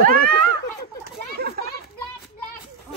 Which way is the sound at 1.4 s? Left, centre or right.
Right.